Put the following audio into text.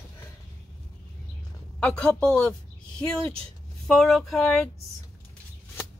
A couple of huge photo cards.